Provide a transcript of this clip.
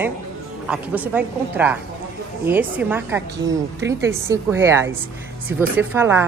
Aqui você vai encontrar esse macaquinho, R$ 35. Se você falar